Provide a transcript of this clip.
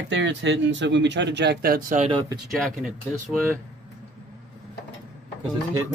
There it's hitting, so when we try to jack that side up, it's jacking it this way. Because it's hitting.